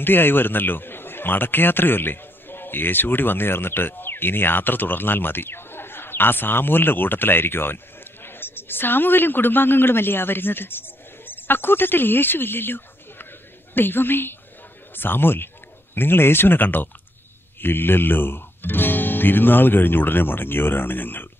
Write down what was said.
സന്ധ്യയായി വരുന്നല്ലോ, മടക്കയാത്രയല്ലേ? യേശു കൂടി വന്നു ചേർന്നിട്ട് ഇനി യാത്ര തുടർന്നാൽ മതി. ആ സാമുവലിന്റെ കൂട്ടത്തിലായിരിക്കും അവൻ. സാമുവലും കുടുംബാംഗങ്ങളുമല്ലേ ആ വരുന്നത്? അക്കൂട്ടത്തിൽ യേശുവില്ലല്ലോ. ദൈവമേ! സാമുവൽ, നിങ്ങൾ യേശുവിനെ കണ്ടോ? ഇല്ലല്ലോ. തിരുനാൾ കഴിഞ്ഞ ഉടനെ മടങ്ങിയവരാണ് ഞങ്ങൾ.